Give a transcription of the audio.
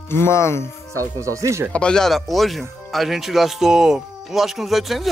Mano. Sal com salsicha? Rapaziada, hoje a gente gastou, eu acho que uns R$ 800.